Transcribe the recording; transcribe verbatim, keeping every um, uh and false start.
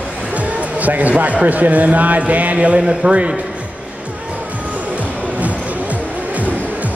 Second spot, Christian in the nine, Daniel in the three.